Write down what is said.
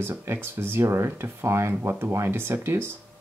Of x for 0 to find what the y-intercept is.